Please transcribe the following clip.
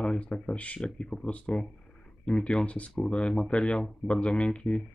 Jest jakiś po prostu imitujący skórę materiał, bardzo miękki.